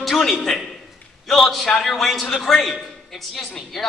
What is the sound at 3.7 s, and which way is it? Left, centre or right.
Speech, centre.